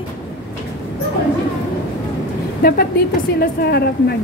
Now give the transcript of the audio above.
Dapat dito sila sa harap.